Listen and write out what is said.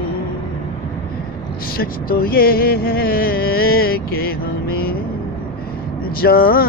सच तो ये है कि हमें जान।